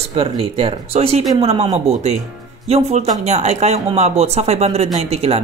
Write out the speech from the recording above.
per liter. So isipin mo namang mabuti, yung full tank niya ay kayang umabot sa 590 km.